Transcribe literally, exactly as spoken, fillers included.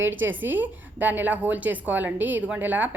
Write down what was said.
వేడి చేసి దాన్ని ఇలా హోల్ చేసుకోవాలండి. ఇదిగోండి, ఇలా.